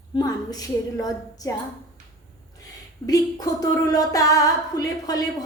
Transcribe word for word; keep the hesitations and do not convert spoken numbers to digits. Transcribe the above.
মানুষের লজ্জা। বৃক্ষ তরুলতা ফুলে ফলে।